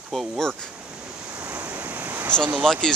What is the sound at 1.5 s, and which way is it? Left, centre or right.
Waves, right.